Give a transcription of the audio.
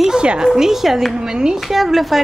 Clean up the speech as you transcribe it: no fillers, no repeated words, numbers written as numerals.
Νύχια, νύχια δίνουμε, νύχια, βλεφαρίδες.